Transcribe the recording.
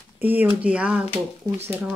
Io di ago userò